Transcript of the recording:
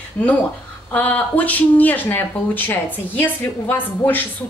Но очень нежная получается. Если у вас больше суток